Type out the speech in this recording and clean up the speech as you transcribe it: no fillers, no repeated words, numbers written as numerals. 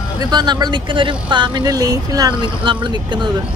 ഇതിപ്പോ നമ്മൾ നിൽക്കുന്ന ഒരു പാമ്പിന്റെ ലീഫിലാണ് നമ്മൾ നിൽക്കുന്നത്.